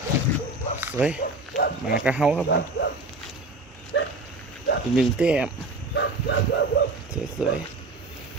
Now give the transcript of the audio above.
สวย หมากระเฮาครับผม อีกหนึ่งแต้ม สวยๆ